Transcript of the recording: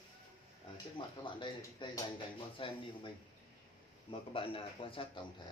Trước mặt các bạn đây là cái cây dành dành bonsai mini của mình. Mời các bạn quan sát tổng thể.